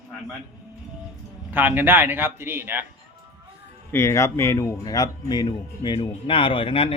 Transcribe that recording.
ผ่านมา ทานกันได้นะครับที่นี่นะ นี่นะครับเมนูนะครับเมนูน่าอร่อยทั้งนั้น.